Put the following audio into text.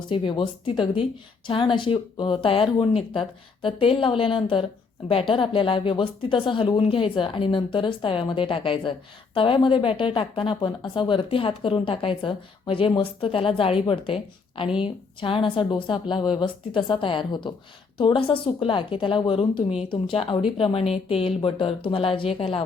व्यवस्थित अगदी छान अशी तयार होऊन निघतात. तर तेल लावल्यानंतर बॅटर आपल्याला व्यवस्थित असं हलवून घ्यायचं आणि नंतरच तव्यामध्ये टाकायचं. तव्यामध्ये बॅटर टाकताना पण असा वरती हात करून टाकायचं, म्हणजे मस्त त्याला जाळी पडते आणि छान असा डोसा आपला व्यवस्थित असा तयार होतो. थोडासा सुकला की त्याला वरून तुम्ही तुमच्या आवडीप्रमाणे तेल, बटर तुम्हाला जे काय.